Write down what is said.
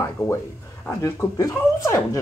Microwave. I just cooked this whole sandwich.